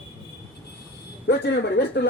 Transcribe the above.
ಯೋಚನೆ ಮಾಡಿ ಎಷ್ಟು.